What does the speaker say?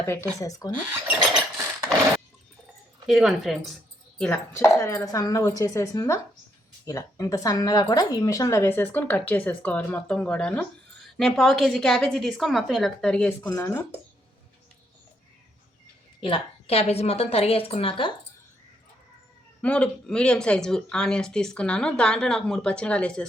పెట్టేసేసుకొని ఇదిగోండి ఫ్రెండ్స్, ఇలా చూసారా ఎలా సన్నగా వచ్చేసేసిందో. ఇలా ఇంత సన్నగా కూడా ఈ మిషన్లో వేసేసుకొని కట్ చేసేసుకోవాలి మొత్తం కూడాను. నేను పావు కేజీ క్యాబేజీ తీసుకొని మొత్తం ఇలా తరిగేసుకున్నాను. ఇలా క్యాబేజీ మొత్తం తరిగేసుకున్నాక 3 medium size onions తీసుకున్నాను. దాంట్లో నాకు 3 పచ్చిమిరపకాయలు వేసేసుకున్నాను.